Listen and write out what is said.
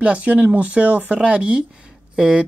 en el Museo Ferrari.